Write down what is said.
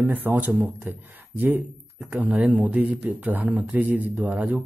में शौच मुक्त है, ये नरेंद्र मोदी जी प्रधानमंत्री जी द्वारा जो।